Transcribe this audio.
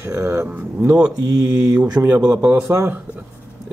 Но и, в общем, у меня была полоса.